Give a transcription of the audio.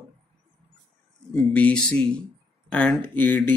BC and AD.